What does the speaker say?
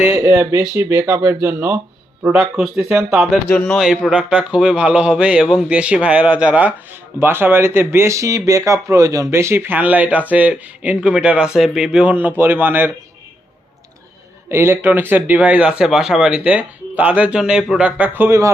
বেশি ব্যাকআপের জন্য প্রোডাক্ট খুঁজতেছেন তাদের জন্য এই প্রোডাক্টটা খুবই ভালো হবে। এবং দেশি ভাইয়েরা যারা বাসা বাড়িতে বেশি ব্যাকআপ প্রয়োজন, বেশি ফ্যান লাইট আছে, ইনকিউবেটর আছে, বিভিন্ন পরিমাণের ইলেকট্রনিক্সের ডিভাইস আছে বাসা বাড়িতে, তাদের জন্য এই প্রোডাক্টটা খুবই ভালো।